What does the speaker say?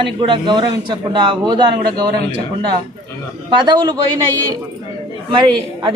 కూడా గౌరవించకుండా, హోదాను కూడా గౌరవించకుండా పదవులు పోయినాయి. మరి అది.